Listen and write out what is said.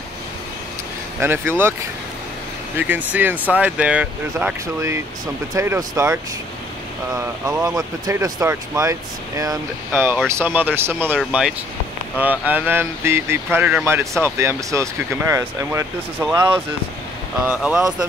And if you look, you can see inside there, there's actually some potato starch, along with potato starch mites and or some other similar mites, and then the predator mite itself, the Amblyseius cucumeris. And what this allows is allows them